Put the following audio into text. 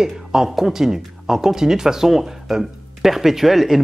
En continu de façon perpétuelle et ne